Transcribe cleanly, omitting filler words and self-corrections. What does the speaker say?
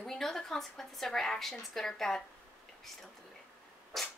We know the consequences of our actions, good or bad, and we still do it.